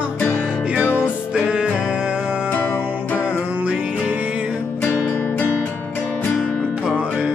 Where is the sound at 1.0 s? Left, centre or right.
Centre.